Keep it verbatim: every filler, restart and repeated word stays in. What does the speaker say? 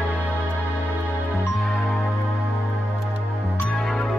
(no speech)